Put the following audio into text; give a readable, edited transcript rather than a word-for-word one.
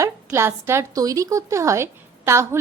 Cluster তৈরি করতে হয়, তাহলে।